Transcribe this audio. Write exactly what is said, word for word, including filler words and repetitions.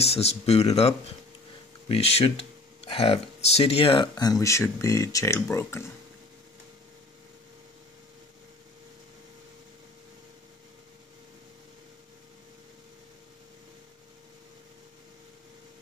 This is booted up. We should have Cydia and we should be jailbroken.